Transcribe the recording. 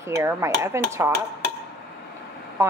Here, my oven top.